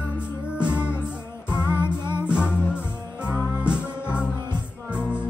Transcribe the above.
Don't you ever say I just walked away. I will always want you.